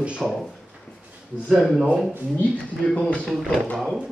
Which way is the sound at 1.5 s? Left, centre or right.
Centre.